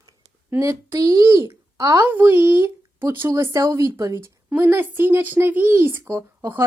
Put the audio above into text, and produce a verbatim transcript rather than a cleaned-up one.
Не ти, а ви, почулося у відповідь. Ми насіннячне військо.